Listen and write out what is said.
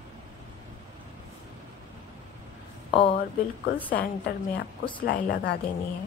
और बिल्कुल सेंटर में आपको सिलाई लगा देनी है।